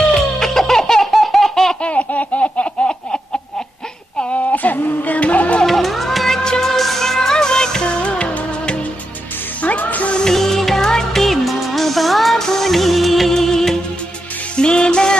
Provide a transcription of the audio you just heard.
చందమామ చూశావటోయ్ అచ్చు నీలాంటి మా బాబుని నేల.